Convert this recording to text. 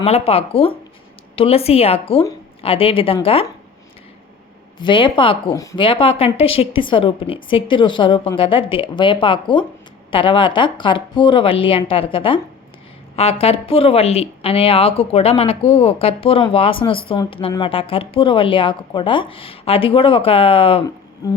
తమలపాకు, తులసి ఆకు, అదేవిధంగా వేపాకు. వేపాకు అంటే శక్తి స్వరూపిణి, శక్తి స్వరూపం కదా వేపాకు. తర్వాత కర్పూరవల్లి అంటారు కదా, ఆ కర్పూరవల్లి అనే ఆకు కూడా మనకు కర్పూరం వాసన వస్తూ ఉంటుంది అనమాట. ఆ కర్పూరవల్లి ఆకు కూడా అది కూడా ఒక.